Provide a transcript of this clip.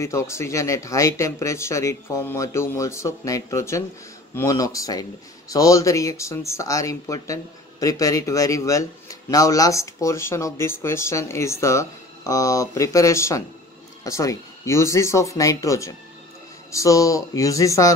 With oxygen at high temperature, it form 2 moles of nitrogen monoxide. So all the reactions are important. Prepare it very well. Now last portion of this question is the uses of nitrogen. So uses are